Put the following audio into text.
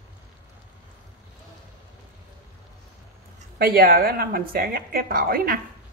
Bây giờ là mình sẽ gắt cái tỏi nè.